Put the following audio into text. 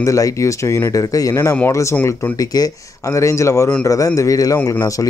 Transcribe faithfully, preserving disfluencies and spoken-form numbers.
வந்து light used unit இருக்குது. என்னென்ன மாடல்ஸ் உங்களுக்கு டுவெண்ட்டி கே அந்த ரேஞ்சில் வருன்றதை இந்த வீடியோவில் உங்களுக்கு நான் சொல்லி.